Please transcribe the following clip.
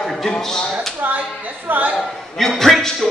Produce. That's right. That's right. You preach the